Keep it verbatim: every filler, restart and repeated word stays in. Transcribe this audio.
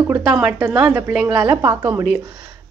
கொடுத்தா மட்டும்தான் அந்த பிள்ளைங்களால பார்க்க முடியும்.